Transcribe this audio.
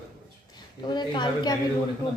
তো কালকে আমি রুম টুর।